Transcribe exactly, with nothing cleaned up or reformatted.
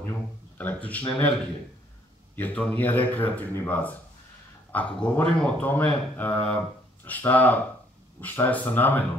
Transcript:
Električne energije, jer to nije rekreativni bazen. Ako govorimo o tome šta, šta je sa namenom,